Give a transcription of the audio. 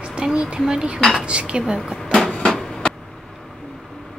下に手まり敷けばよかった。